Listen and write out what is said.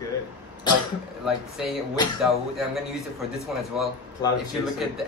Like saying it with Dawood, and I'm gonna use it for this one as well. Cloud If you look at the